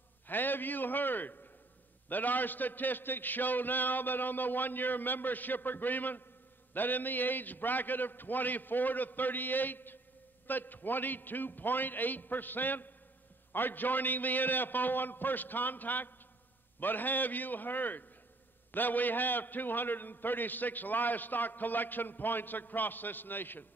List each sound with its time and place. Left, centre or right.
0.3 s a man's voice: left